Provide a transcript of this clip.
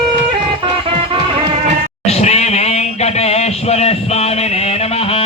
శ్రీ వెంకటేశ్వర స్వామినే నమః.